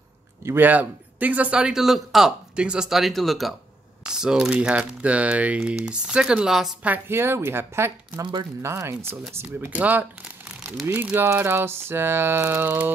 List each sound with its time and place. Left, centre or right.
0.4 s speech: right; by 3.5 s centre
4.0 s speech: centre
7.1 s speech: right
8.2 s speech: right
8.6 s speech: right
9.8 s crumpling: centre
10.9 s a sound: right